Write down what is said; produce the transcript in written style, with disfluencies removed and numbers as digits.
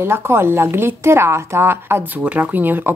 La colla glitterata azzurra, quindi ho